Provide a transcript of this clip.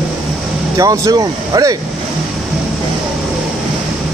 40 secondes, allez.